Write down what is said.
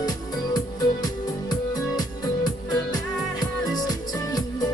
My bad habits lead to you.